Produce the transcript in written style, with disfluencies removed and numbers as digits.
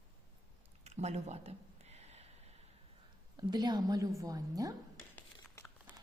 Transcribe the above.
Малювати. Для малювання.